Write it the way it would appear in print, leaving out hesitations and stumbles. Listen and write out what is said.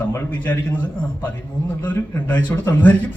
നമ്മൾ വിചാരിക്കുന്നത് 13 ഒരു രണ്ടാഴ്ചയോടെ തള്ളുമായിരിക്കും.